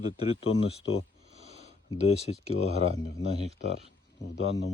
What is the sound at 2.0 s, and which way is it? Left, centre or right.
Speech, left.